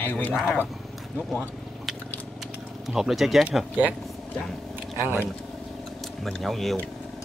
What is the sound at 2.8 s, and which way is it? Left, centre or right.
Speech, centre.